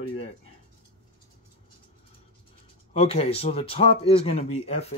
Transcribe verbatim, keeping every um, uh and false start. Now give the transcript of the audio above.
That. Okay, so the top is gonna be F.